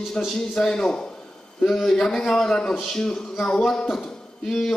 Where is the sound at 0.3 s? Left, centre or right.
Centre.